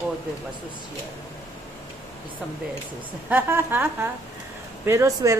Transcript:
Oh, diba? Social. Isang beses. Pero swerte.